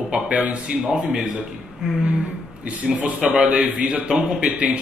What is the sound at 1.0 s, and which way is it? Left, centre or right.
Speech, centre.